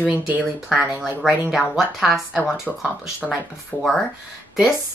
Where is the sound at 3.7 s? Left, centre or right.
Centre.